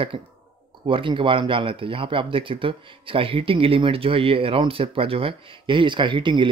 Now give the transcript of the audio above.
Working के बारे में जान लेते हैं। यहाँ पे आप देख सकते हो इसका हीटिंग एलिमेंट जो है ये राउंड शेप का जो है यही इसका हीटिंग।